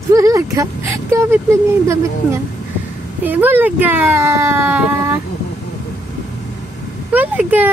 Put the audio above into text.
Bulaga. Gamit lang niya yung damit niya. Eh, bulaga! Bulaga!